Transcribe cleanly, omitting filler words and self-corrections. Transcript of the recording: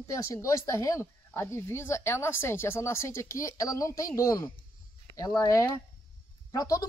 Tem assim dois terrenos, a divisa é a nascente. Essa nascente aqui, ela não tem dono. Ela é para todo